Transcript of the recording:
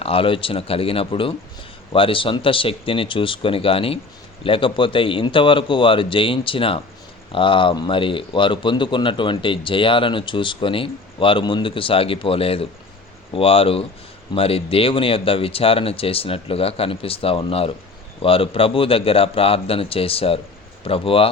ఆలోచన కలిగినప్పుడు వారి సొంత శక్తిని చూసుకొని కానీ, లేకపోతే ఇంతవరకు వారు జయించిన మరి వారు పొందుకున్నటువంటి జయాలను చూసుకొని వారు ముందుకు సాగిపోలేదు. వారు మరి దేవుని యొద్ద విచారణ చేసినట్లుగా కనిపిస్తూ ఉన్నారు. వారు ప్రభు దగ్గర ప్రార్థన చేశారు. ప్రభువా,